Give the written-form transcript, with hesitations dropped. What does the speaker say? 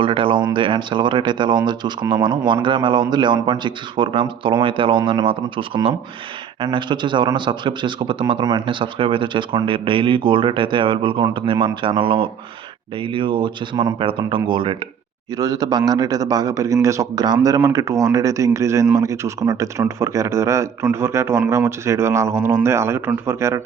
Rate ఎలా ఉంది and silver rate అయితే ఎలా ఉందో చూసుకుందాం మనం. 1 గ్రామ్ ఎలా ఉంది, 11.664 గ్రామ్స్ తులం అయితే ఎలా ఉందని మాత్రం చూసుకుందాం. అండ్ నెక్స్ట్ వచ్చేసి ఎవరైనా సబ్స్క్రైబ్ చేసుకోకపోతే మాత్రం వెంటనే సబ్స్క్రైబ్ అయితే చేసుకోండి. Daily gold rate అయితే అవైలబుల్గా ఉంటుంది మన ఛానల్లో. డైలీ వచ్చేసి మనం పెడుతుంటాం గోల్డ్ రేట్. ఈ రోజు అయితే బంగారం రేట్ అయితే బాగా పెరిగింది గైస్. ఒక గ్రామ్ ధర మనకి 200 అయితే ఇంక్రీజ్ అయింది. మనకి చూసుకున్నట్టయితే 24 క్యారెట్ ధర 24 క్యారెట్ 1 గ్రామ్ వచ్చేసి 7,400 ఉంది. అలాగే 24 క్యారెట్.